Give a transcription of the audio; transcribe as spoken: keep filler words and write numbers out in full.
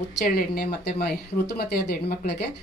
ಹುಚ್ಚೆಳ್ಳೆಣ್ಣೆ ಮತ್ತು ಮೈ ಋತುಮತಿಯಾದ ಹೆಣ್ಮಕ್ಳಿಗೆ.